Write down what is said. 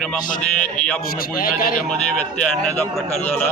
कार्यक्रमामध्ये या भूमिपूजनाच्या याच्यामध्ये व्यत्यय आणण्याचा प्रकार झाला.